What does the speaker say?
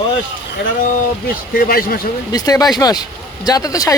বয়স এটারও 20 থেকে 22 মাস হবে। 20 থেকে 22 মাস। যাতে তো।